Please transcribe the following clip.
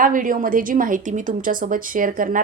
या व्हिडिओमध्ये जी माहिती मी तुमच्यासोबत शेअर करणार.